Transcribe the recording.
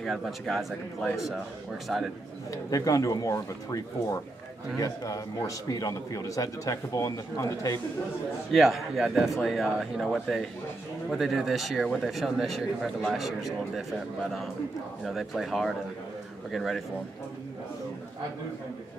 They got a bunch of guys that can play, so we're excited. They've gone to a more of a 3-4 to get more speed on the field. Is that detectable on the tape? Yeah, definitely. You know, what they do this year, what they've shown this year compared to last year is a little different, but you know, they play hard and we're getting ready for them.